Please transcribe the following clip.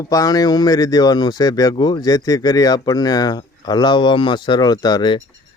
પાણી ઉમેરી દેવાનું છે ભેગું, જેથી કરી આપણને હલાવવામાં સરળતા રહે.